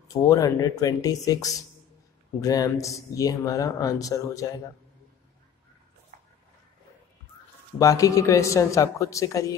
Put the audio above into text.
426 grams, ये हमारा answer हो जाएगा। बाकी के क्वेश्चंस आप खुद से करिए।